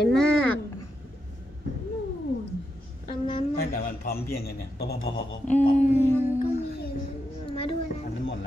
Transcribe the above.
มาก อันนั้น ไม่แต่มันพร้อมเพรียงกันเนี่ยป๊อปป๊อปป๊อปป๊อป อืม มันก็มีอันนั้นมาด้วยนะ อันนั้นหมด